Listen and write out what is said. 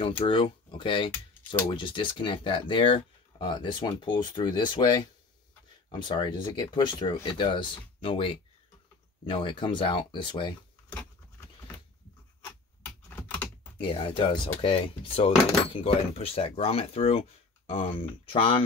Through, okay? So we just disconnect that there. This one pulls through this way. I'm sorry, does it get pushed through? It does. No, wait. No, it comes out this way. Yeah, it does. Okay, so then you can go ahead and push that grommet through. Tron.